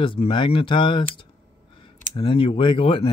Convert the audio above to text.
Just magnetized, and then you wiggle it and